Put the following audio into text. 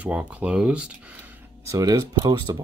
While closed. So it is postable.